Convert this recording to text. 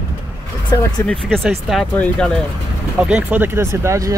O que será que significa essa estátua aí, galera? Alguém que for daqui da cidade